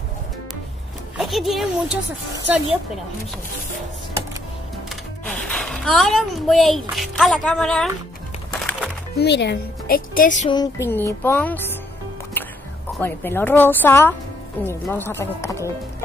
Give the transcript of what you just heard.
Es que tiene muchos accesorios, pero vamos a ver. Ahora voy a ir a la cámara. Miren, este es un Pinypon con el pelo rosa. Miren, vamos a rescatar.